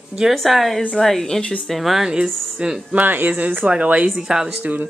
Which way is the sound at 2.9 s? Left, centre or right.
Right.